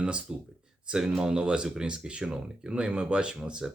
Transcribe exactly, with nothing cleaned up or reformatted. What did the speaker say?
Наступить. Це він мав на увазі українських чиновників. Ну і ми бачимо це.